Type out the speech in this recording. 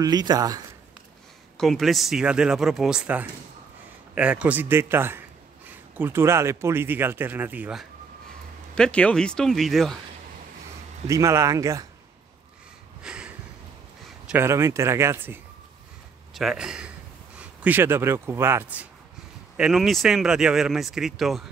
Nullità complessiva della proposta cosiddetta culturale e politica alternativa, perché ho visto un video di Malanga. Cioè veramente ragazzi, cioè, qui c'è da preoccuparsi e non mi sembra di aver mai scritto.